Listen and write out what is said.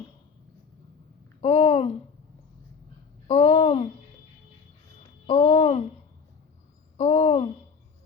Om Om Om Om.